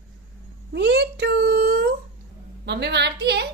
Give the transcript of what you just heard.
मीठू, mummy मारती है?